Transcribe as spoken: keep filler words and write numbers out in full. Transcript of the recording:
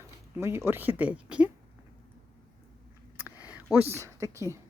Мої орхідейки. Ось такі.